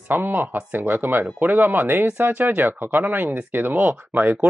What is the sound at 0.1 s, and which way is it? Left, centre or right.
Speech, right.